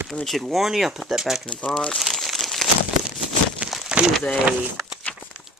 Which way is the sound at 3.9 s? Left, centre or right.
Right.